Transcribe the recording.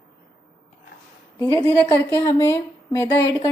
धीरे धीरे करके हमें मैदा ऐड करना।